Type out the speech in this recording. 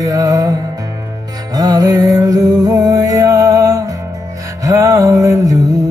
Hallelujah, hallelujah.